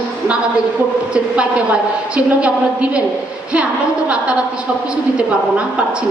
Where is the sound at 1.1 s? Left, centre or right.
Centre.